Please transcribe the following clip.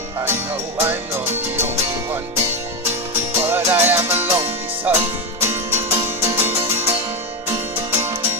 I know I'm not the only one, but I am a lonely son.